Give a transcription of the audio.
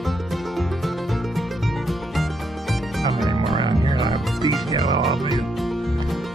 Come anymore around here, I beat hell out of you.